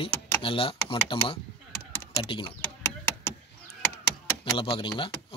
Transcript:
நல்லா மட்டமாக தட்டிக்கணும். நல்லா பார்க்குறீங்களா?